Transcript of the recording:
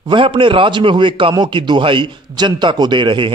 वह अपने राज्य में हुए कामों की दुहाई जनता को दे रहे हैं।